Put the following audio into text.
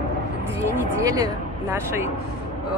2 недели нашей.